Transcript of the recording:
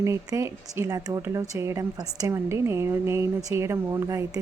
నేనైతే ఇలా తోటలో చేయడం ఫస్ట్ టైం అండి. నేను చేయడం ఓన్గా అయితే.